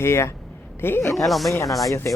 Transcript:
เท่ถ้าเราไม่ analyze yourself.